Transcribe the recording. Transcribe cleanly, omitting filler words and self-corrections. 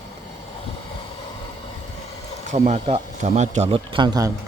เข้ามาก็สามารถจอดรถข้างทาง